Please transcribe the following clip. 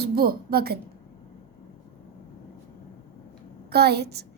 Bu. Bakın. Gayet.